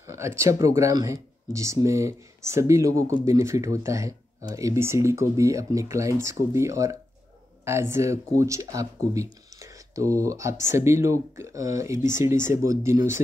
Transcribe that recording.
अच्छा प्रोग्राम है जिसमें सभी लोगों को बेनिफिट होता है, ABCD को भी, अपने क्लाइंट्स को भी और as a coach आपको भी। तो आप सभी लोग ABCD से बहुत दिनों से।